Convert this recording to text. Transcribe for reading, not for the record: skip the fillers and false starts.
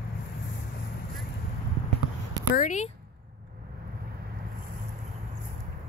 Birdie?